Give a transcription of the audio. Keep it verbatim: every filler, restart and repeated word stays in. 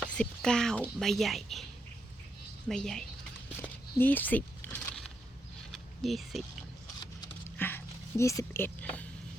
สิบเก้าใบใหญ่ ใบใหญ่ ยี่สิบ ยี่สิบ อ่ะ ยี่สิบเอ็ด